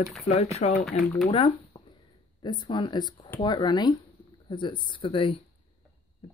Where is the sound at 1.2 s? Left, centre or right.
Left.